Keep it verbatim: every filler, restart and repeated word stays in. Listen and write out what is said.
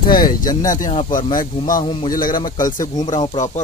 है जन्नत यहाँ पर। मैं घूमा हूँ, मुझे लग रहा है मैं कल से घूम रहा हूँ प्रॉपर।